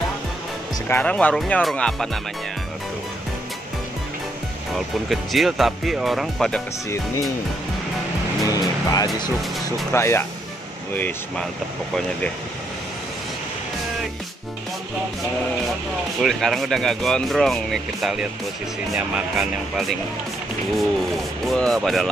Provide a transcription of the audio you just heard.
Sekarang warungnya warung apa namanya? Tuh. Walaupun kecil tapi orang pada kesini. Nih Pak Haji Sukra ya. Wih, mantep pokoknya deh. Sekarang udah nggak gondrong nih, kita lihat posisinya makan yang paling wah pada.